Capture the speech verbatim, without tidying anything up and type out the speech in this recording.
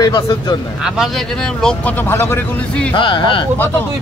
এই বাসের জন্য। আমাদের এখানে লোক কত ভালো করে গুনেছি। হ্যাঁ হ্যাঁ। কত?